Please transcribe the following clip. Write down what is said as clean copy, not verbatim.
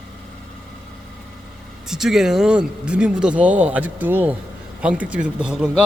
뒤쪽에는 눈이 묻어서 아직도 광택집에서 묻어서 그런가?